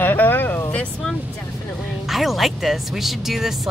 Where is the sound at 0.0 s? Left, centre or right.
Left.